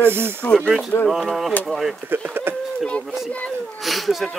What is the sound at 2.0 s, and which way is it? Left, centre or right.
Speech, right.